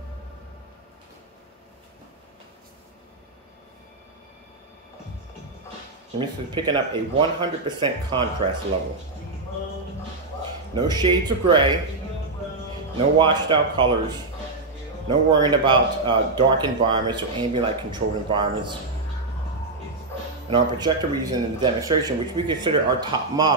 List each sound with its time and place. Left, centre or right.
6.1 s speech: centre
10.7 s speech: centre
12.9 s speech: centre
15.0 s speech: centre
20.4 s speech: centre